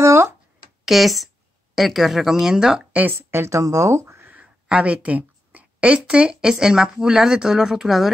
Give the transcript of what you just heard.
Que es el que os recomiendo, es el Tombow ABT. Este es el más popular de todos los rotuladores.